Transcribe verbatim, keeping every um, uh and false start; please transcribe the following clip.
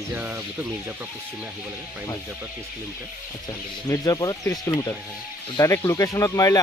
মিৰ্জা বুলি কয়, মিৰ্জাৰ পৰা পশ্চিমে আহিব লাগে, প্ৰায় মিৰ্জাৰ পৰা ত্ৰিছ কিলোমিটাৰ। আচ্ছা, মিৰ্জাৰ পৰা ত্ৰিছ কিলোমিটাৰ। ডাইৰেক্ট লোকেশ্যনত মাৰিলে।